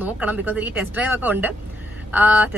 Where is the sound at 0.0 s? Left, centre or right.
Centre.